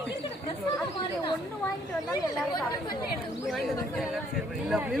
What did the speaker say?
ஒண்ணு வாங்கிட்டு வந்தாலும் எல்லாரும். எல்லா.